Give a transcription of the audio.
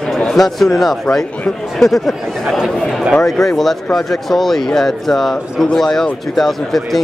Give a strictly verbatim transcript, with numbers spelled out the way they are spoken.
Not soon enough, right? All right, great. Well, that's Project Soli at uh, Google I O twenty fifteen.